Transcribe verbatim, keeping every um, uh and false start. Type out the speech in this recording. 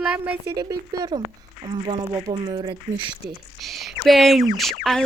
Kullanmasını bilmiyorum. Ama bana babam öğretmişti. Bench.